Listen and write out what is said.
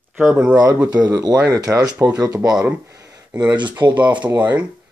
Carbon rod with the line attached, poke out the bottom, and then I just pulled off the line.